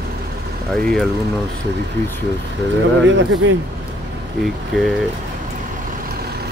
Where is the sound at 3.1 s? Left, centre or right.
Right.